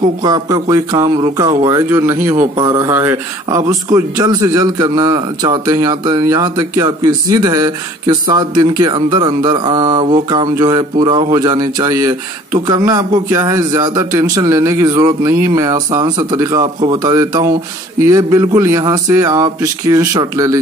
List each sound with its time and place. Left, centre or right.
0.2 s speech: centre
2.3 s a man's voice: right
2.6 s speech: centre